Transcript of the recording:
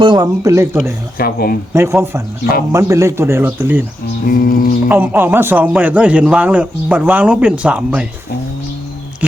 บิ่งว่ามันเป็นเลขตัวใดล่ะ ครับผม ในความฝันน่ะ ครับ มันเป็นเลขตัวใดลอตเตอรี่นะ เอาออกมาสองใบ ต้องเห็นวางเลย บัดวางลงเป็นสามใบ อ๋อ